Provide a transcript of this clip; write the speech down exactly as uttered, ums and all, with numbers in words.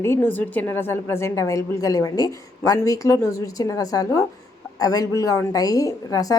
నూజివీడు చిన్న రసాలు ప్రజెంట్ అవైలబుల్గా లేవండి. వన్ వీక్లో నూజివీడు చిన్న రసాలు అవైలబుల్గా ఉంటాయి. రసాలు.